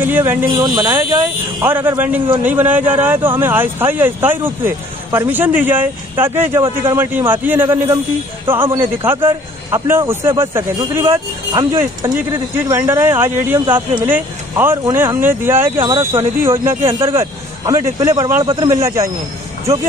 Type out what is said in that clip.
लिए vending zone बनाया जाए और अगर वेंडिंग जोन नहीं बनाया जा रहा है तो हमें अस्थायी या स्थायी रूप से परमिशन दी जाए, ताकि जब अतिक्रमण टीम आती है नगर निगम की तो हम उन्हें दिखाकर अपना उससे बच सकें। दूसरी बात, हम जो पंजीकृत स्ट्रीट वेंडर हैं आज एडीएम साहब से मिले और उन्हें हमने दिया है कि हमारा स्वनिधि योजना के अंतर्गत हमें डिस्प्ले प्रमाण पत्र मिलना चाहिए, जो कि।